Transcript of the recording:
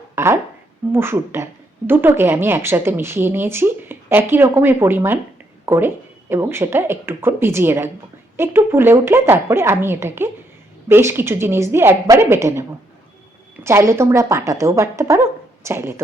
আর মুসুর ডাল দুটোকে আমি একসাথে মিশিয়ে নিয়েছি একই রকমের পরিমাণ করে, এবং সেটা একটুক্ষণ ভিজিয়ে রাখবো। একটু ফুলে উঠলে তারপরে আমি এটাকে বেশ কিছু জিনিস দিয়ে একবারে বেটে নেব। চাইলে তোমরা পাটাতেও বাটতে পারো, চাইলে।